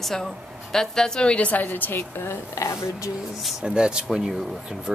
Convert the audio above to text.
So that's when we decided to take the averages. And that's when you were converting.